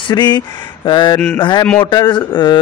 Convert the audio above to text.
है मोटर।